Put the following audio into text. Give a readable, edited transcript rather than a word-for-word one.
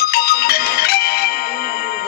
ಚಾಲು ಮಾಡೀನಿ.